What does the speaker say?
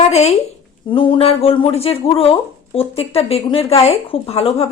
আর এই নুন আর গোলমরিচের গুঁড়ো প্রত্যেকটা বেগুনের গায়ে খুব ভালোভাবে।